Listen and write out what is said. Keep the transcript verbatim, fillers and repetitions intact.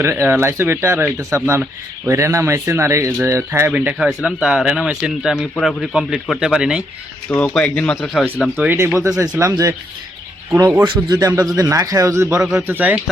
লাইসোভিটটা আর হইতেছে আপনার ওই রেনামাইসিন আর এই যে থায়াবিনটা খাওয়াইছিলাম। তা রেনামাইসিনটা আমি পুরোপুরি কমপ্লিট করতে পারি নাই, তো কয়েকদিন মাত্র খাওয়াইছিলাম। তো এইটাই বলতে চাইছিলাম যে কোনো ওষুধ যদি আমরা যদি না খাইও যদি বড় করতে চাই।